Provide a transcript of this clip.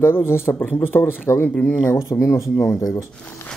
Esta, por ejemplo, esta obra se acabó de imprimir en agosto de 1992.